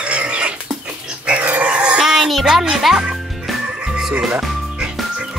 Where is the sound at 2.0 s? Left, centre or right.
Centre.